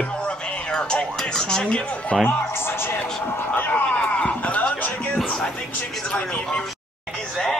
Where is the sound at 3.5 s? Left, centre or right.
Left.